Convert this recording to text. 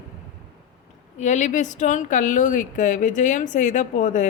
எலிபிஸ்டோன் கல்லூரிக்கு விஜயம் செய்த போது.